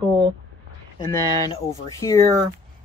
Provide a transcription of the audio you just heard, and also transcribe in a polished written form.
And then over here,